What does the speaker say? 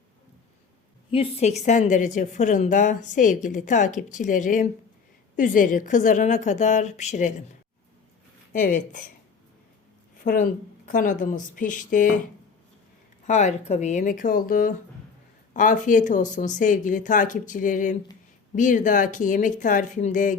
180 derece fırında sevgili takipçilerim, üzeri kızarana kadar pişirelim. Evet. Fırın kanadımız pişti. Harika bir yemek oldu. Afiyet olsun sevgili takipçilerim. Bir dahaki yemek tarifimde.